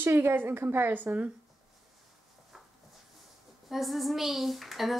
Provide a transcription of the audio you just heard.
Show you guys in comparison. This is me and this